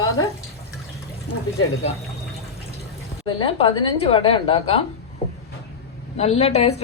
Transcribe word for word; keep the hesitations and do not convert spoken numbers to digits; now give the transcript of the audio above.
അത് മൂപ്പിച്ചെടുക്കാം. അതിൽ പതിനഞ്ച് വട ഉണ്ടാക്കാം. നല്ല ടേസ്റ്റ്.